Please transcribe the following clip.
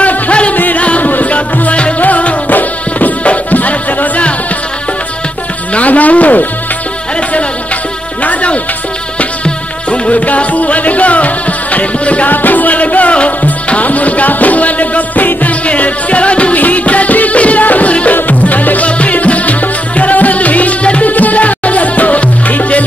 खड़ मेरा मुर्गा बुअल गो। अरे चलो जा। ना जाऊं। अरे चलो जा। ना जाऊं। मुर्गा बुअल गो, अरे मुर्गा बुअल गो, हाँ मुर्गा बुअल गो पीतंगे चलो दुही चटकेरा, मुर्गा बुअल गो पीतंगे चलो दुही चटकेरा, नीचे।